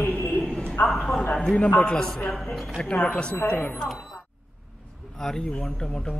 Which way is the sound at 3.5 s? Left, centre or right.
Left.